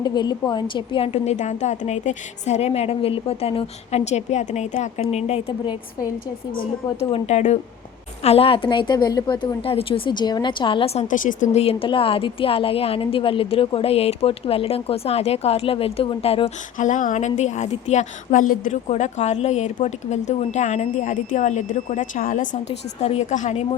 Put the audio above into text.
వెళ్ళిపో అని చెప్పి అంటుంది. దాంతో అతనైతే సరే మేడం వెళ్ళిపోతాను అని చెప్పి అతనైతే అక్కడి నుండి అయితే బ్రేక్స్ ఫెయిల్ చేసి వెళ్ళిపోతూ ఉంటాడు. అలా అతనైతే వెళ్ళిపోతూ ఉంటే అది చూసి జీవన చాలా సంతోషిస్తుంది. ఇంతలో ఆదిత్య అలాగే ఆనంది వాళ్ళిద్దరూ కూడా ఎయిర్పోర్ట్కి వెళ్ళడం కోసం అదే కారులో వెళ్తూ ఉంటారు. అలా ఆనంది ఆదిత్య వాళ్ళిద్దరూ కూడా కారులో ఎయిర్పోర్ట్కి వెళ్తూ ఉంటే ఆనంది ఆదిత్య వాళ్ళిద్దరూ కూడా చాలా సంతోషిస్తారు. ఈ యొక్క హనీమూన్.